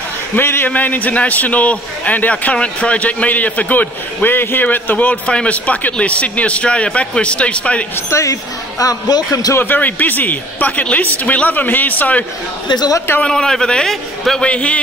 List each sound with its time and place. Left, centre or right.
0.4 s a man's voice: left
8.1 s speech: left
9.6 s a man's voice: left
12.6 s a man's voice: left
13.2 s a man's voice: centre